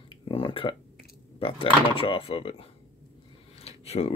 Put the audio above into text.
I'm going to cut about that much off of it so that